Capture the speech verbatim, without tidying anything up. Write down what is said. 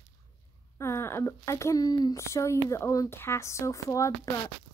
Uh, I can show you the Owen cast so far, but.